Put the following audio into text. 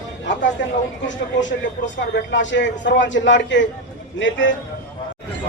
आताच त्यांना उत्कृष्ट कौशल्य पुरस्कार भेटला, असे सर्वांचे लाडके नेते.